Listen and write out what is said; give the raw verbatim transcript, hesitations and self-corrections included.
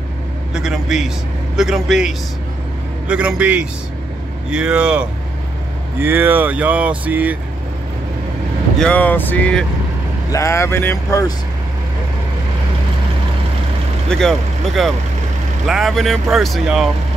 Look at them beasts. Look at them beasts. Look at them beasts. Yeah. Yeah, y'all see it. Y'all see it. Live and in person. Look at them. Look at them. Live and in person, y'all.